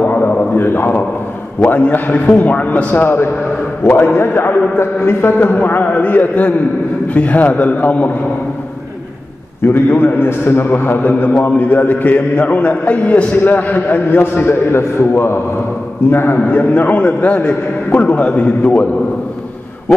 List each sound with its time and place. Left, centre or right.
0.0 s a sound: left
1.7 s a man's voice: left
3.0 s a man's voice: left
4.7 s a man's voice: left
5.5 s a man's voice: left
9.6 s a man's voice: left
16.4 s a man's voice: left